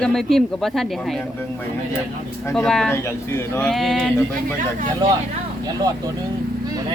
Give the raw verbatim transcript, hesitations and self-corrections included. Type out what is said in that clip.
ก็ไม่พิมพ์ก็บ่ทันได้ให้ดอก เบิ่งไว้นะเดียวอัน เพราะว่า เดียวบ่ได้อยากซื้อเนาะ แม่น แต่เพิ่นบ่อยาก อย่ารอดอย่ารอดตัวหนึง